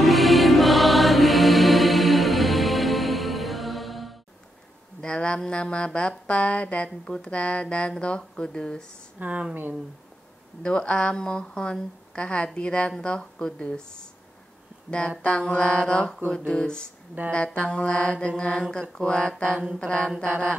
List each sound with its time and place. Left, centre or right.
0.0 s music: centre
5.0 s a sound: centre
5.9 s speech: centre
6.2 s a woman's voice: left
9.2 s speech: right
10.6 s a woman's voice: centre
14.9 s a woman's voice: left